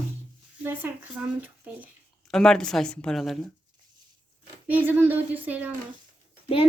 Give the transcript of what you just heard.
Zaten kazandın çok belli. Ömer de saysın paralarını. Benim zaten 400 TL'm var. Benim.